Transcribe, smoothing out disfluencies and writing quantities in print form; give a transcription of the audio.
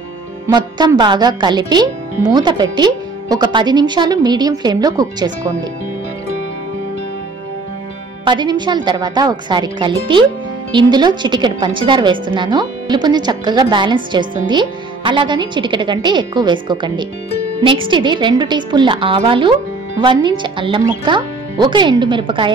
మొత్తం బాగా కలిపి మూత పెట్టి ఒక 10 నిమిషాలు మీడియం ఫ్లేమ్లో కుక్ చేసుకోండి. 10 నిమిషాల తర్వాత ఒకసారి కలిపి ఇందులో చిటికెడు పంచదార వేస్తున్నాను. పులుపుని చక్కగా బ్యాలెన్స్ చేస్తుంది. అలాగని చిటికెడు కంటే ఎక్కువ వేసుకోకండి. నెక్స్ట్ ఇది 2 టీ స్పూన్ల ఆవాలు, 1 ఇంచ్ అల్లం ముక్క, ఒక ఎండుమిరపకాయ.